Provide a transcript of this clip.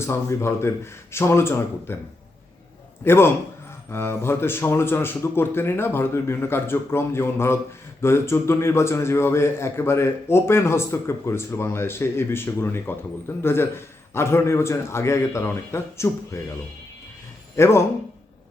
আলমগীর ভারতের সমালোচনা করতেন এবং ভারতের সমালোচনা শুধু করতেনই না, ভারতের বিভিন্ন কার্যক্রম, যেমন ভারত 2014 নির্বাচনে যেভাবে একেবারে ওপেন হস্তক্ষেপ করেছিল বাংলাদেশে, এই বিষয়গুলো নিয়ে কথা বলতেন। 2018 নির্বাচনের আগে আগে তারা অনেকটা চুপ হয়ে গেল এবং